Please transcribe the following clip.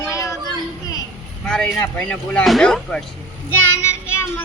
મારે એના ભાઈને બોલાવવા જવું જ પડશે. જાના.